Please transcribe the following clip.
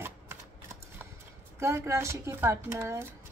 कर्क राशि के पार्टनर।